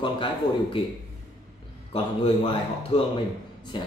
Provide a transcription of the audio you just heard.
Con cái vô điều kiện. Còn người ngoài họ thương mình sẽ.